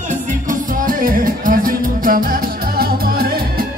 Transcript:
Zi cu soare, azi e nunta mea cea mare.